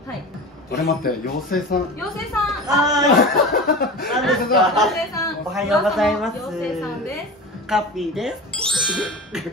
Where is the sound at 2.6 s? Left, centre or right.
Centre.